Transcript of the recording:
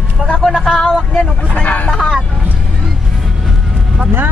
Pag ako nakahawak niyan, ubos na yan lahat. Na.